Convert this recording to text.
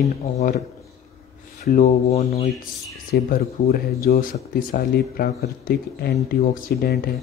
और फ्लेवोनोइड्स से भरपूर है, जो शक्तिशाली प्राकृतिक एंटीऑक्सीडेंट है।